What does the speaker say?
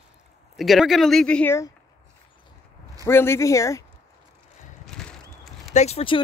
We're going to leave you here. We're going to leave you here. Thanks for tuning.